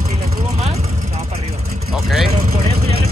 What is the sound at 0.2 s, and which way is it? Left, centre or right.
Vehicle, centre.